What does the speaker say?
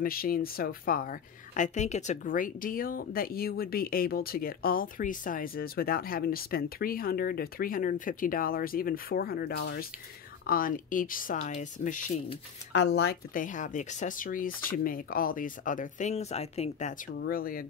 Machine so far. I think it's a great deal that you would be able to get all three sizes without having to spend $300 to $350, even $400 on each size machine. I like that they have the accessories to make all these other things. I think that's really a